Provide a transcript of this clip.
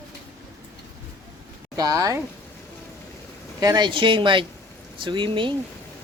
Guy, can I change my swimming?